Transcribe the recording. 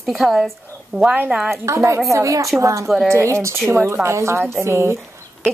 Because why not? You can never have too much glitter and too much Mod Podge. I mean, it